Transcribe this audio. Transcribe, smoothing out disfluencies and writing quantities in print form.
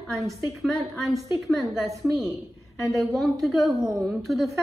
I'm Stickman, I'm Stickman, that's me, and I want to go home to the